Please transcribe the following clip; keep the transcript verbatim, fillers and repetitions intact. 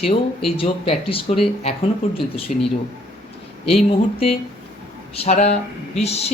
সেও এই যোগ প্র্যাকটিস করে এখনও পর্যন্ত সে নিরোগ। এই মুহূর্তে সারা বিশ্বে।